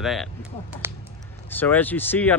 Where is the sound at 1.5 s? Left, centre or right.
Centre.